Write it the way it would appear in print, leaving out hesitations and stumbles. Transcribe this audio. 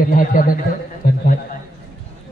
ᱞᱟᱦᱟ ᱠᱮᱭᱟ ᱢᱮᱱᱛᱮ, ᱢᱮᱱᱠᱷᱟᱱ᱾